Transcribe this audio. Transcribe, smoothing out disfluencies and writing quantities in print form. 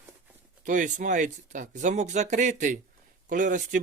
Тобто мається так, замок закритий, коли розстіб.